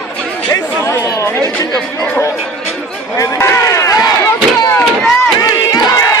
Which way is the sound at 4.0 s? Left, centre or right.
Left.